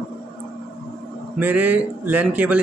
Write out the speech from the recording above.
मेरे LAN cable.